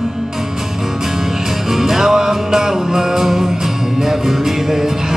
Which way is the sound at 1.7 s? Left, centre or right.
Centre.